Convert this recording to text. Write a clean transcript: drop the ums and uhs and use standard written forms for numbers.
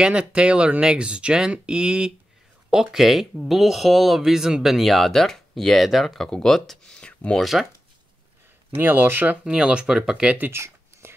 Kenneth Taylor Next Gen i ok, Blue Holo Wissam Ben Yedder, Yedder, kako god, može. Nije loše, nije loš prvi paketić.